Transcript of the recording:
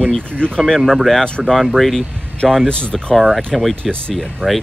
When you do come in, remember to ask for Don Brady. John, this is the car. I can't wait till you see it, right?